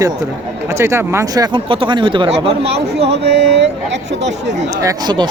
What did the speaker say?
73। আচ্ছা, এটা মাংস এখন কতখানি হতে পারে বাবা? এখন মাংস হবে 110 কেজি। 110।